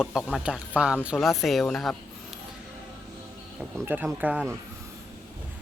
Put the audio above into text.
ออกมาจากฟาร์มโซลาร์เซลล์นะครับ เดี๋ยวผมจะทำการ